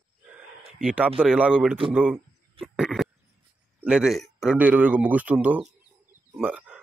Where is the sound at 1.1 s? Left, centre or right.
Centre.